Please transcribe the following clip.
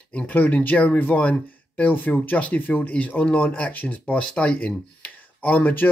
Including Jeremy Vine, Belfield justified his online actions by stating, "I'm a